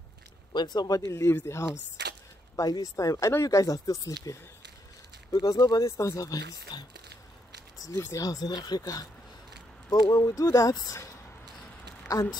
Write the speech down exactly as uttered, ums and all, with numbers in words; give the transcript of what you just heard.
When somebody leaves the house by this time, I know you guys are still sleeping because nobody stands up by this time to leave the house in Africa. But when we do that and